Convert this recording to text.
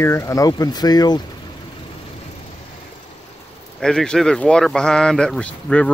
Here, an open field. As you can see, there's water behind that river.